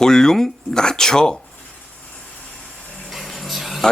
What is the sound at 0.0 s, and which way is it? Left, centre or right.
Speech, centre.